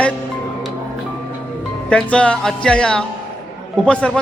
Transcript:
त्यांचं आजच्या या उपसरपंच.